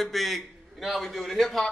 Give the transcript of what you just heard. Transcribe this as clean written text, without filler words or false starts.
Big. You know how we do it. Hip hop.